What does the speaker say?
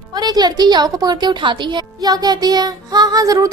और एक लड़की याओ को पकड़ के उठाती है। याओ कहती है हाँ हाँ जरूर।